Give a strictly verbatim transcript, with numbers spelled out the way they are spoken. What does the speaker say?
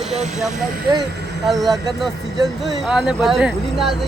આ લગ્નનો સીઝન જોઈ અને બધે. ભૂલી ના.